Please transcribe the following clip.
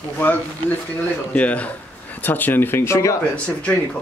Well, lifting a lid on. Yeah. Touching anything. Should we go? And see if a genie pops.